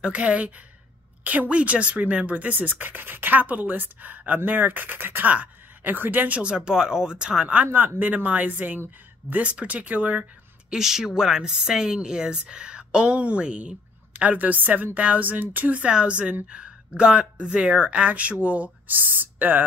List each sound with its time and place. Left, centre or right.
0.0 s a woman's voice: right
5.3 s a sound: right
5.9 s speech: right
6.5 s speech: centre
7.6 s a woman's voice: right
10.7 s a woman's voice: centre; by 15.7 s right
15.7 s a woman's voice: right